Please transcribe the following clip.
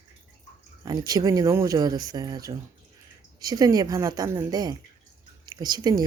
아니, 기분이 너무 좋아졌어요. 아주. 시든 잎 하나 땄는데 그 시든 잎.